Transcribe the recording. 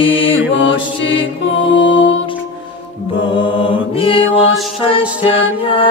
Miłości ucz, bo miłość szczęściem.